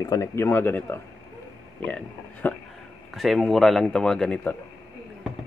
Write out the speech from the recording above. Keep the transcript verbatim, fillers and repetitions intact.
I-connect yung mga ganito. Yan. Kasi mura lang ito mga ganito.